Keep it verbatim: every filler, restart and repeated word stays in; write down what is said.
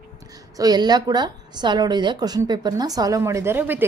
So ಎಲ್ಲ ಕೂಡ solved ಇದೆ. ಕ್ವಶನ್ ಪೇಪರ್ನ ಸಾಲ್ವ್ ಮಾಡಿದ್ದಾರೆ ವಿತ್.